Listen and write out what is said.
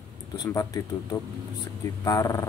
Itu sempat ditutup sekitar